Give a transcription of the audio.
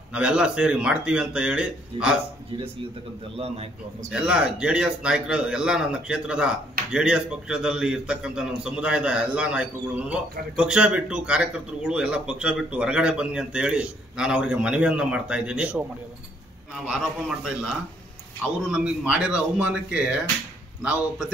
ನಾವೆಲ್ಲ ಸೇರಿ ಮಾಡ್ತೀವಿ ಅಂತ ಹೇಳಿ. ಜೆಡಿಎಸ್ ಇರ್ತಕ್ಕಂಥ ಎಲ್ಲ ನಾಯಕರು ವಾಪಸ್ ಎಲ್ಲ ಜೆಡಿಎಸ್ ನಾಯಕರು, ಎಲ್ಲ ನನ್ನ ಕ್ಷೇತ್ರದ ಜೆಡಿಎಸ್ ಪಕ್ಷದಲ್ಲಿ ಇರ್ತಕ್ಕಂಥ ನನ್ನ ಸಮುದಾಯದ ಎಲ್ಲ ನಾಯಕರುಗಳು ಪಕ್ಷ ಬಿಟ್ಟು, ಕಾರ್ಯಕರ್ತರುಗಳು ಎಲ್ಲ ಪಕ್ಷ ಬಿಟ್ಟು ಹೊರಗಡೆ ಬನ್ನಿ ಅಂತ ಹೇಳಿ ನಾನು ಅವರಿಗೆ ಮನವಿಯನ್ನ ಮಾಡ್ತಾ ಇದ್ದೀನಿ. ನಾವು ಆರೋಪ ಮಾಡ್ತಾ ಇಲ್ಲ, ಅವರು ನಮಗೆ ಮಾಡಿರೋ ಅವಮಾನಕ್ಕೆ ನಾವು ಪ್ರತಿ.